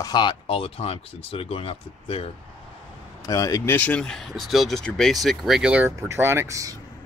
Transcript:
Hot all the time, because instead of going up to there. Ignition is still just your basic regular Pertronix.